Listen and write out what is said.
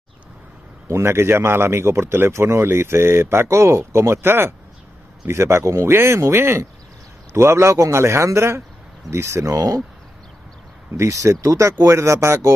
Una que llama al amigo por teléfono y le dice: Paco, ¿cómo estás? Dice Paco: muy bien, muy bien. ¿Tú has hablado con Alejandra? Dice: no. Dice: ¿tú te acuerdas, Paco,